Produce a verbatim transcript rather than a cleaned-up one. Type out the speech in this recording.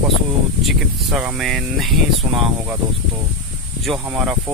पशु चिकित्सा में नहीं सुना होगा दोस्तों, जो हमारा।